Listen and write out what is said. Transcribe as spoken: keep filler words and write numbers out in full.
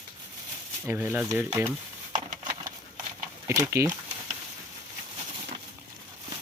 এভেলা Z M. এটা কি?